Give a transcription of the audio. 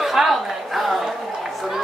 Kyle then.